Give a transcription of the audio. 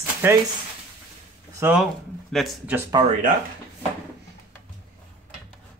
Case. So let's just power it up.